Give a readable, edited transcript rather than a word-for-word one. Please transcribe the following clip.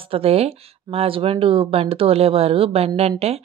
వస్తుంది. మా హస్బెండ్ బండి తోలేవారు. బండి అంటే.